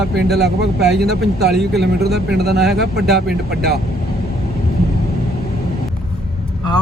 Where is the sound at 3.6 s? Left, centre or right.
Right.